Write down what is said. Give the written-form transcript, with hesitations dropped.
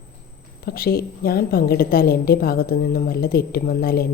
പക്ഷേ ഞാൻ പങ്കെടുത്താൽ എന്റെ ഭാഗത്തു നിന്നും വല്ല തെറ്റും വന്നാൽ.